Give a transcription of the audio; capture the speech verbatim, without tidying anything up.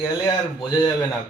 গেলে আর বোঝা যাবে না।